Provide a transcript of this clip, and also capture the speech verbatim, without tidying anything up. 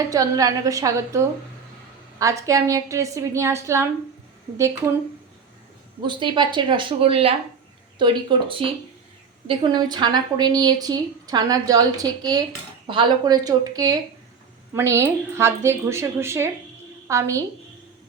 চন্দ্র রান্নাকে স্বাগত। আজকে আমি একটা রেসিপি নিয়ে আসলাম। দেখুন, বুঝতেই পারছেন রসগোল্লা তৈরি করছি। দেখুন, আমি ছানা করে নিয়েছি। ছানার জল ছেঁকে ভালো করে চটকে, মানে হাত দিয়ে ঘষে ঘষে আমি।